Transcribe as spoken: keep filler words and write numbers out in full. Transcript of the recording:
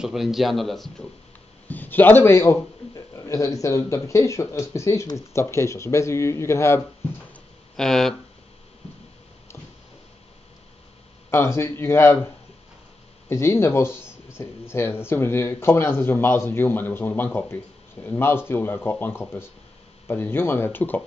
But in general that's true. So the other way of, uh, instead of duplication, uh, speciation is duplication. So basically you, you can have uh, uh, so you can have a gene that was, say, say assuming the common ancestor of mouse and human, there was only one copy. So in mouse still only have one copy, but in human we have two copies.